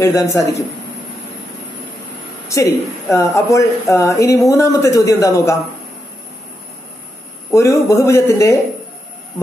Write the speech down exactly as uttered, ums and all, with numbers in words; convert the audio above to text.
എഴുതാൻ സാധിക്കും. ശരി, അപ്പോൾ ഇനി മൂന്നാമത്തെ ചോദ്യം എന്താ നോക്കാം. ഒരു ബഹുഭുജത്തിന്റെ